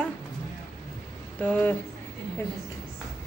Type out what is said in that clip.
तो।